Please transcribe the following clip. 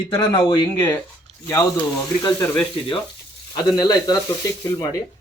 ಈ ಥರ ನಾವು ಹೆಂಗೆ ಯಾವುದು ಅಗ್ರಿಕಲ್ಚರ್ ವೇಸ್ಟ್ ಇದೆಯೋ ಅದನ್ನೆಲ್ಲ ಈ ಥರ ತೊಟ್ಟಿಗೆ ಫಿಲ್ ಮಾಡಿ.